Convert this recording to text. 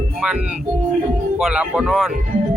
มันบ่หลับบ่นอน